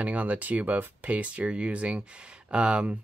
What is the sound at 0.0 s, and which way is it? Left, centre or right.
Speech, right.